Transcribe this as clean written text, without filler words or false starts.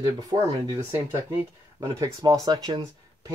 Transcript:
I did before, I'm going to do the same technique. I'm going to pick small sections, paint.